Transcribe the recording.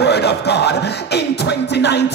Word of God in 2019.